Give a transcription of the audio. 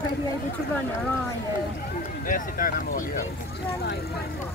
Ready able to run, or are you? Yeah, sit down, I'm all here.